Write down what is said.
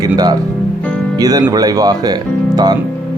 இதன் விளைவாக தான்.